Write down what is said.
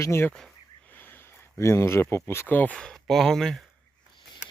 Ніяк. Він вже попускав пагони.